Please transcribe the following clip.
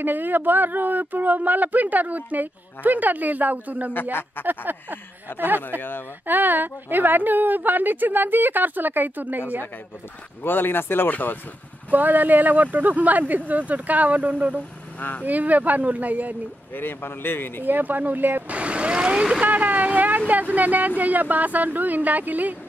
ఇక బోర్రు ఇప్పుడు మళ్ళీ పింటర్ పుట్టినాయి, పింటర్ నీళ్ళు తాగుతున్నాం ఇక. ఇవన్నీ పండించిందంటే ఈ ఖర్చులకు అవుతున్నాయి. గోదలు నస్తే కొడతావచ్చు. గోదలు ఎలగొట్టుడు, మంది చూసుడు, కావలుండు, ఇవే పనులున్నాయి అన్ని. వేరే ఏం పనులు లేవు? ఏ పనులు లేవు. ఇంటికాడ ఏం లేదు, నేనేం చెయ్య, బాసన్లు ఇండాకిలి.